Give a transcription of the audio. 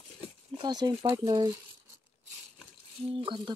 Kaso yung partner. Ganda.